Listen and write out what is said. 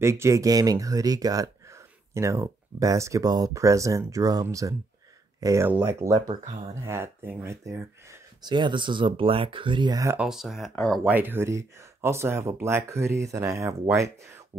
BigJ Gaming hoodie. Got, you know, basketball present, drums, and a like leprechaun hat thing right there. So yeah, this is a black hoodie. I also have, or a white hoodie. Also have a black hoodie. Then I have white.